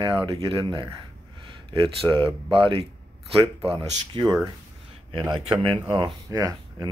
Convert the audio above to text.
Now to get in there. It's a body clip on a skewer, and I come in, oh yeah, and